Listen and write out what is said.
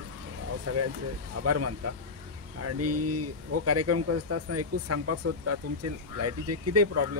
हांव सगळ्यांचे आभार मानता. आनी हो कार्यक्रम करता आसतना एकूच सांगपाक सोदता, तुमचे लायटीचे कितें प्रॉब्लेम.